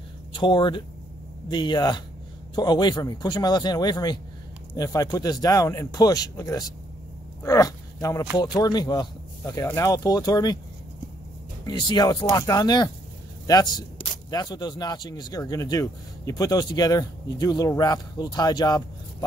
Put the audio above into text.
toward the, away from me, pushing my left hand away from me. And if I put this down and push, look at this. Ugh. Now I'm going to pull it toward me. Well, okay, now I'll pull it toward me. You see how it's locked on there? That's what those notchings are going to do. You put those together, you do a little wrap, little tie job.